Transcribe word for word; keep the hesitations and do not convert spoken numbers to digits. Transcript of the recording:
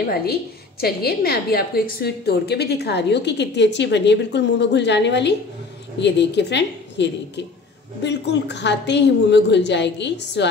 वाली। चलिए मैं अभी आपको एक स्वीट तोड़ के भी दिखा रही हूँ कि कितनी अच्छी बनी है, बिल्कुल मुंह में घुल जाने वाली। ये देखिए फ्रेंड, ये देखिए, बिल्कुल खाते ही मुंह में घुल जाएगी। स्वाद।